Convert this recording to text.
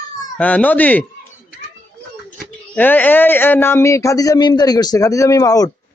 হ্যাঁ, নদী। এই এই না, খাদিজা মিম দেরি করছে, খাদিজা মিম আউট।